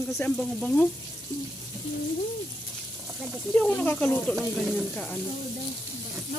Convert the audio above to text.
Kasi ang bango-bango. Hindi ako nakakaluto ng ganyan ka ano.